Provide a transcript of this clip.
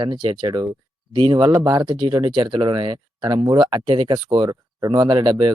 చేర్చాడు. దీనివల్ల భారత టీ20 చరిత్రలోనే తన మూడో అత్యధిక స్కోర్ 270.